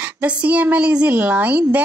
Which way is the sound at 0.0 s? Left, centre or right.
Right.